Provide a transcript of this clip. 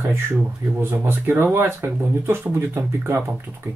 Хочу его замаскировать, как бы не то, что будет там пикапом тут.